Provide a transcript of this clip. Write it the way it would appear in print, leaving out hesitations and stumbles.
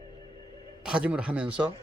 다짐을 하면서.